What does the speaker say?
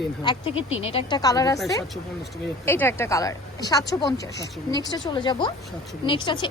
1 থেকে 3। এটা একটা কালার আছে, এটা একটা কালার 750। নেক্সটে চলে যাব। নেক্সট আছে।